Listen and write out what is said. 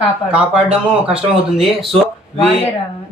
కాపాడడము కష్టం అవుతుంది. సో వాళ్ళే.